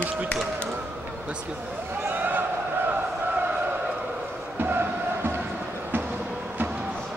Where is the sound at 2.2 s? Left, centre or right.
Right.